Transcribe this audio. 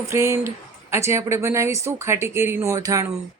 Friend, આજે આપણે બનાવીશું ખાટી કેરીનું અથાણું.